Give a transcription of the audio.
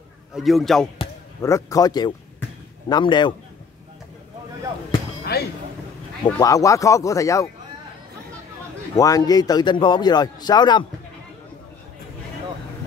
Dương Châu rất khó chịu. 5 đều. Một quả quá khó của thầy giáo Hoàng Duy tự tin pha bóng vừa rồi. 6-5.